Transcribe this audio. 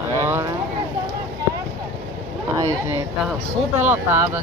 Agora. Aí, gente, tá super lotada.